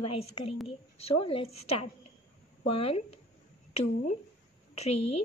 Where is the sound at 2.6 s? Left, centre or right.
Left.